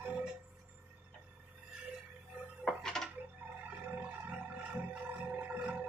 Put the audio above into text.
(no speech)